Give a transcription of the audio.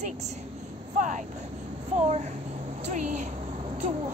6, 5, 4, 3, 2.